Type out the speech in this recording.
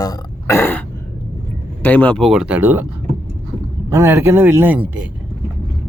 Time అయిపోగొడతాడు. మనం ఎక్కడికైనా వెళ్ళినా ఇంతే.